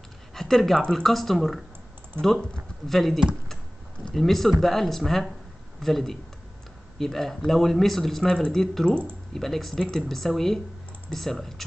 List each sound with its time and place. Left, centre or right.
0.3 s speech: centre
2.9 s a man's voice: centre
8.8 s speech: centre
9.3 s speech: centre